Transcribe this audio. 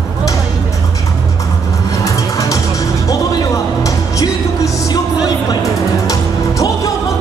求めるは究極至極の一杯。東京。